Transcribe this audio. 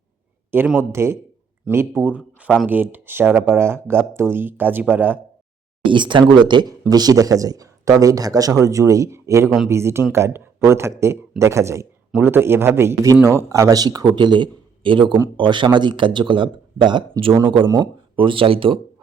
এর মধ্যে মিরপুর, ফার্মগেট, শেওড়াপাড়া, গাবতলী, কাজীপাড়া এই স্থানগুলোতে বেশি দেখা যায়। তবে ঢাকা শহর জুড়েই এরকম ভিজিটিং কার্ড পড়ে থাকতে দেখা যায়। মূলত এভাবেই বিভিন্ন আবাসিক হোটেলে এরকম অসামাজিক কার্যকলাপ বা যৌনকর্ম পরিচালিত।